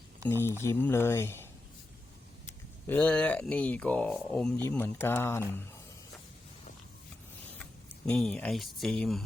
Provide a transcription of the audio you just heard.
นี่ยิ้มเลย และนี่ก็อมยิ้มเหมือนกัน นี่ไอศกรีม